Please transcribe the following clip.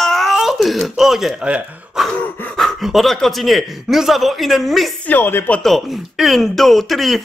Ok. On doit continuer. Nous avons une mission, les potos. 1, 2, 3,